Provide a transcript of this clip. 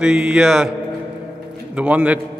The one that